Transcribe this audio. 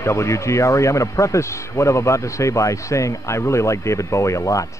WGRE. I'm going to preface what I'm about to say by saying I really like David Bowie a lot.